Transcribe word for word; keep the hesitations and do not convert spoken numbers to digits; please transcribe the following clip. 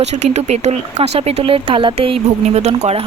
বছর কিন্তু পেতল, কাঁসা পেতলের থালাতেই ভোগ নিবেদন করা।